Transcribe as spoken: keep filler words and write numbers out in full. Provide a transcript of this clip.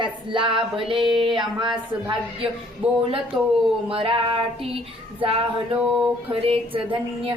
लाभले आम्हास भाग्य बोलतो मराठी, जाहलो खरेच धन्य.